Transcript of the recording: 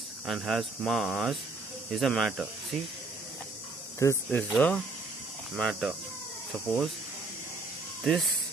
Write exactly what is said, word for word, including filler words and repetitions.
And has mass is a matter. See, this is a matter. Suppose this.